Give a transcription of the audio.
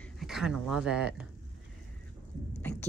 I kind of love it.